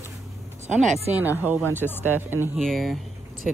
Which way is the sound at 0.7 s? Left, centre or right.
Centre.